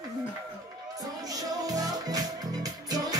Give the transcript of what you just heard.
Don't show up. Don't.